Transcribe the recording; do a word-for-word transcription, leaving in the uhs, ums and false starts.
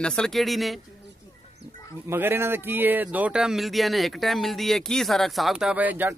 نسل کیہڑی نیں، مگر ایہناں دا کی ہے، دو ٹائم ملدیاں نیں، اک ٹائم ملدی ہے، کی سارا حساب کتاب ہے جٹ۔